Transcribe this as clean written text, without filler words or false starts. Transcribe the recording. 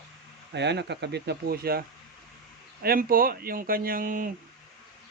Ayan, nakakabit na po siya. Ayan po, yung kanyang